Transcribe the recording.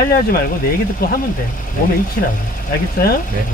빨리 하지 말고 내 얘기 듣고 하면 돼. 몸에 익히라고. 알겠어요? 네.